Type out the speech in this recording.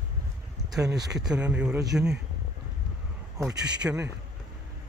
Teniski tereni urađeni, očišćeni.